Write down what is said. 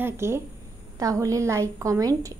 থাকে তাহলে like, comment.